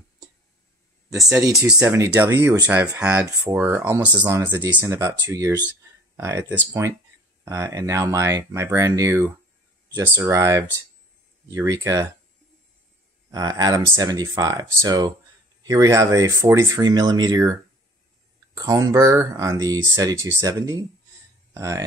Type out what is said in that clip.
The Seti 270W, which I've had for almost as long as the Decent, about 2 years at this point. And now my brand new, just arrived Eureka Atom 75. So here we have a 43 millimeter cone burr on the Seti 270.